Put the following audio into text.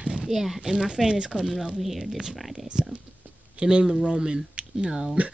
Yeah, and my friend is coming over here this Friday, so. His name is Roman. No.